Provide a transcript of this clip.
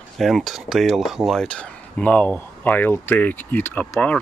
and tail light. Now I'll take it apart.